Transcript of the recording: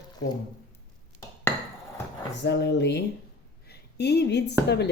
Залили і відставляємо.